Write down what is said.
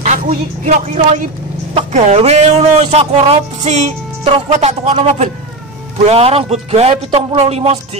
Aku iki kira-kira iki pegawe ngono iso korupsi. Terus kowe tak tukokno mobil. Barang but gawe 75.